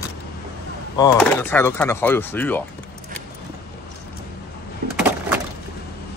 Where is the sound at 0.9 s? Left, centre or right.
Centre.